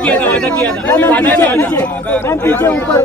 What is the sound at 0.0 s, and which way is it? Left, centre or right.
Speech, centre.